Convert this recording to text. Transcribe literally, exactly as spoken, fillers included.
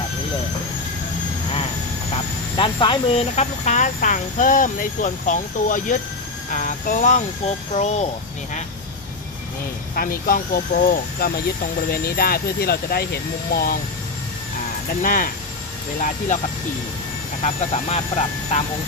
แบบนี้เลย อ่านะครับด้านซ้ายมือนะครับลูกค้าสั่งเพิ่มในส่วนของตัวยึดอ่ากล้อง GoPro นี่ฮะ นี่ถ้ามีกล้อง GoPro ก็มายึดตรงบริเวณนี้ได้เพื่อที่เราจะได้เห็นมุมมอง อาด้านหน้า เวลาที่เราขับขี่นะครับก็สามารถปรับตามอง